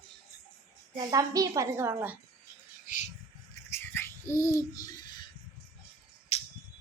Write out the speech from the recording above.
என் தம்பியை பாருங்க வாங்க.